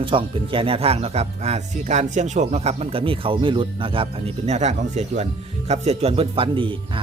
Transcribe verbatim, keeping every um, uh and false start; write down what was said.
ช่องเป็นแค่แนวทางนะครับอ่าการเสี่ยงโชคนะครับมันก็มีเขาไม่หลุดนะครับ อันนี้เป็นแนวทางของเสียจวนครับเสียจวนเพิ่นฝันดีอ่า